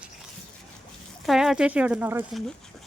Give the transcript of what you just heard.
Time వచ్చేసి 7:30 అవుతుంది.